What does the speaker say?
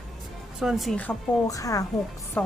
ส่วนสิงคโปร์ค่ะ 6